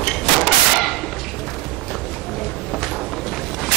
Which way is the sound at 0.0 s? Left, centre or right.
Centre.